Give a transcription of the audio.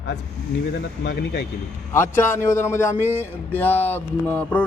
आज निवेदनात मागणी काय केली? आजच्या निवेदनामध्ये आम्ही या.